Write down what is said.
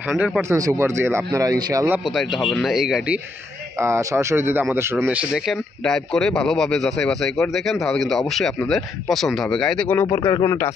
100% super GL. আপনারা ইনশাআল্লাহ প্রতারিত হবেন না। এই গাড়িটি সরাসরি যদি আমাদের শোরুমে এসে দেখেন, ড্রাইভ করে ভালোভাবে যাচাই বাছাই করে দেখেন, তাহলে কিন্তু অবশ্যই আপনাদের পছন্দ হবে। গাড়িতে কোনো প্রকার কোনো টাচ